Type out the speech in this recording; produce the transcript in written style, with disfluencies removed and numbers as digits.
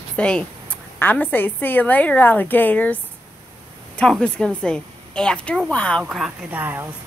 Say, I'm going to say, see you later, alligators. Tonka's going to say, after a while, crocodiles.